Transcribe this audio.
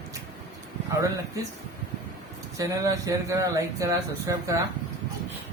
आवडेल नक्कीच. चॅनलला शेअर करा, लाईक करा, सबस्क्राईब करा.